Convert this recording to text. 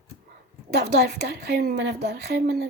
Да, вдарь, вдарь, хай він мене вдарить, хай мене.